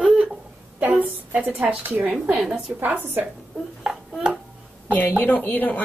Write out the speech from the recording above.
That's attached to your implant. That's your processor. Yeah, you don't.